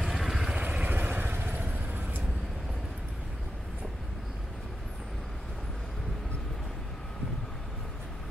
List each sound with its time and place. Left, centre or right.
0.0 s vehicle: centre
0.6 s vehicle: right